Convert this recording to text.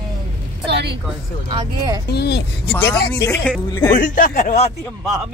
Sorry, कौन से हो जाएंगे? आगे है। ये देख ले, देख ले, उल्टा करवा दी मामी।